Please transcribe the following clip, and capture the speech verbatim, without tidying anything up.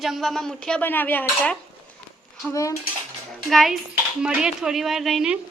જમવામાં મુઠિયા બનાવ્યા હતા. હવે ગાઈસ, મળીએ થોડી વાર રહીને.